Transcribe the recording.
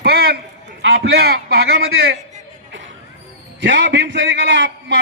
पण आपल्या भागामध्ये ज्या भीमसैनिकाला.